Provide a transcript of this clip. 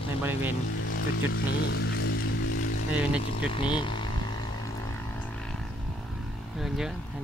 ในบริเวณจุดๆนี้ ในจุดๆนี้ เดินเยอะ